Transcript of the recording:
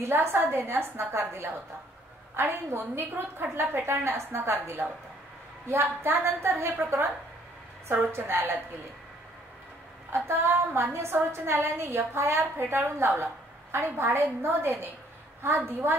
दिलासा देण्यास नकार दिला होता आणि नोंदणीकृत खटला फेटाळण्यास नकार दिला होता. त्यानंतर हे प्रकरण सर्वोच्च न्यायालयात गेले. आता माननीय सर्वोच्च न्यायालयाने FIR फेटाळून लावला आणि भाडे न देणे हा दिवाणी.